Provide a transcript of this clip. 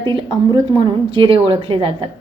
अमृत म्हणून जिरे ओळखले जातात.